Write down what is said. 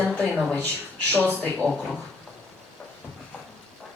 Костянтинович, 6 округ.